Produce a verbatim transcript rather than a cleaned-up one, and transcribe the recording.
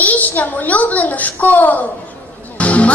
Учням улюблену школу.